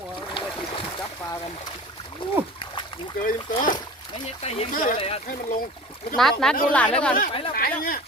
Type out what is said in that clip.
จับปลากัน ยิงเจอยิงเจอ ไม่ใช่ใต้เฮียงเขียวเลย ให้มันลง นัดดูหลานไว้ก่อน ไปแล้วไปแล้ว เนี่ย